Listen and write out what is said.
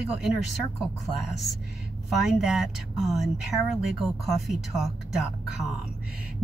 Inner Circle class. Find that on paralegalcoffeetalk.com.